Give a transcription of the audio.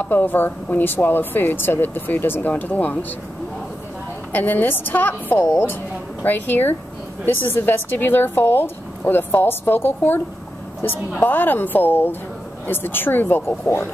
Over when you swallow food so that the food doesn't go into the lungs. And then this top fold right here, this is the vestibular fold or the false vocal cord. This bottom fold is the true vocal cord.